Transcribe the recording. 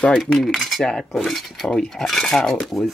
I knew exactly how it was.